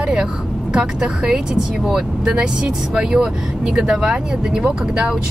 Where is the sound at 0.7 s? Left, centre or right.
Right.